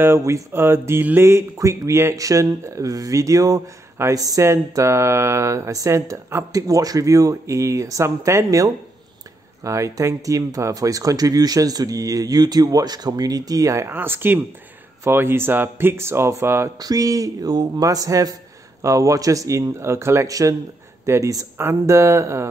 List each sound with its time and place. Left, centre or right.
0.0 s speech: right
13.9 s speech: right
16.7 s speech: right
21.5 s speech: right